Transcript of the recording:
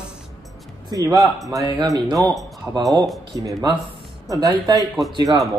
次は前髪の幅を決めます。大体こっち側も。